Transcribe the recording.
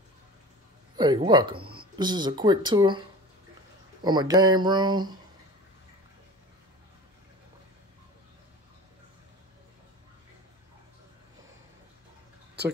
Hey, welcome. This is a quick tour of my game room. Took